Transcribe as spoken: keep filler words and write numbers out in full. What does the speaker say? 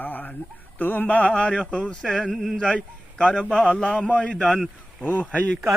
তোমার হোসেন যাই কারবালা ময়দান, ও হাই।